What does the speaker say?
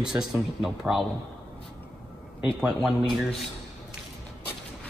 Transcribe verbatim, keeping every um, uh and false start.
Systems, no problem. eight point one liters.